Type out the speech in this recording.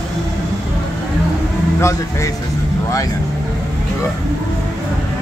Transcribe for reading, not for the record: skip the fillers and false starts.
Not the taste, it's the dryness. Ugh.